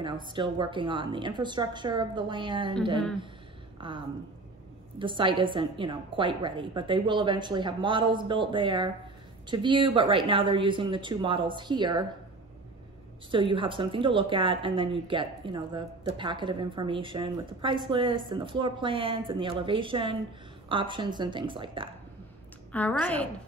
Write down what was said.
Still working on the infrastructure of the land, and the site isn't quite ready, but they will eventually have models built there to view. But right now they're using the two models here. So you have something to look at, and then you get the packet of information with the price list and the floor plans and the elevation options and things like that. All right.